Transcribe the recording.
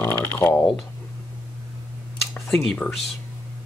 Called Thingiverse.